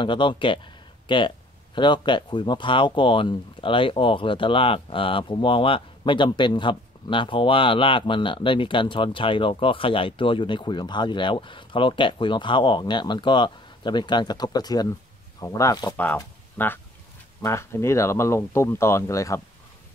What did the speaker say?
มันก็ต้องแกะเขาเรียกว่าแกะขุยมะพร้าวก่อนอะไรออกเหลือแต่รากผมมองว่าไม่จำเป็นครับนะเพราะว่ารากมันได้มีการชอนชัยเราก็ขยายตัวอยู่ในขุยมะพร้าวอยู่แล้วถ้าเราแกะขุยมะพร้าวออกเนี่ยมันก็จะเป็นการกระทบกระเทือนของรากเปล่าๆนะ มาทีนี้เดี๋ยวเรามาลงตุ้มตอนกันเลยครับ